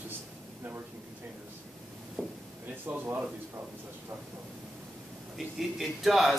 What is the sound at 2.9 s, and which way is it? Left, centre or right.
Speech, right.